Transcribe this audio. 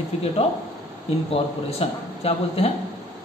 Certificate of incorporation. क्या बोलते हैं?